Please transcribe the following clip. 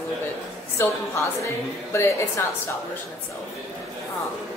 A little bit still compositing, but it's not stop motion itself.